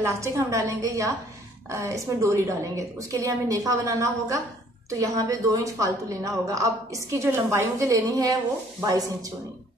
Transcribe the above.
Elastic हम डालेंगे या इसमें डोरी डालेंगे, तो उसके लिए हमें नेफा बनाना होगा। तो यहाँ पे 2 इंच फालतू लेना होगा। अब इसकी जो लंबाई मुझे लेनी है वो 22 इंच होनी।